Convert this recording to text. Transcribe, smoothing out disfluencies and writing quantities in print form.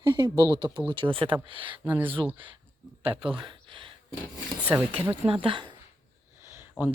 Болото вийшло там на низу пепел. Це викинути треба. Он.